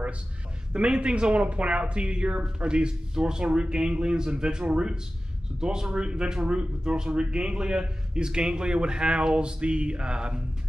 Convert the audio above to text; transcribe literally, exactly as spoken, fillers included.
The main things I want to point out to you here are these dorsal root ganglions and ventral roots. So dorsal root and ventral root with dorsal root ganglia. These ganglia would house the um,